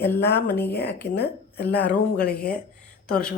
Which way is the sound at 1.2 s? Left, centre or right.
Left.